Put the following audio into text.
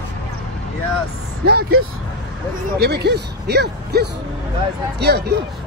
Yes. Yeah, kiss. Give me a kiss. Here, kiss. Guys, let's go. Here, here.